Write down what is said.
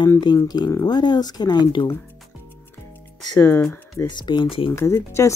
I'm thinking, what else can I do to this painting? Because it just